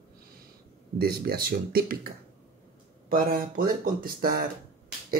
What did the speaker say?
Desviación típica. Para poder contestar